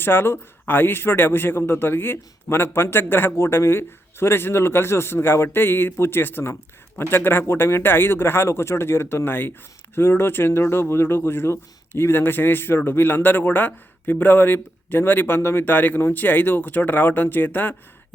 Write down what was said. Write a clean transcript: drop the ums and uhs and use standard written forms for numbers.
దోషాలు ఆ ఈశ్వరుడి అభిషేకంతో తొలగి మనకు పంచగ్రహ కూటమి సూర్యచంద్రులు కలిసి వస్తుంది కాబట్టి ఈ పూజ చేస్తున్నాం. పంచగ్రహ కూటమి అంటే 5 గ్రహాలు ఒకచోట చేరుతున్నాయి. సూర్యుడు, చంద్రుడు, బుధుడు, కుజుడు, ఈ విధంగా శనీశ్వరుడు, వీళ్ళందరూ కూడా జనవరి 19 తారీఖు నుంచి 5 ఒక చోట రావటం చేత.